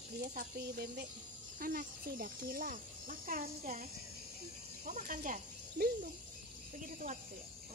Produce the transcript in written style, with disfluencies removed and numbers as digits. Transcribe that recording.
Dia sapi bembek. Anak si Dakila. Makan, Jai. Mau makan, Jai? Belum. Pergi di tuat tuh ya.